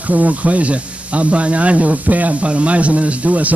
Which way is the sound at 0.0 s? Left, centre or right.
Right.